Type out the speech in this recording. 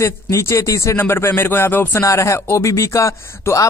नीचे तीसरे नंबर पे मेरे को यहाँ पे ऑप्शन आ रहा है OBB का, तो आप।